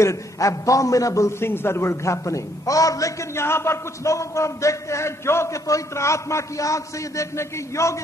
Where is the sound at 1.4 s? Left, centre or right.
Left.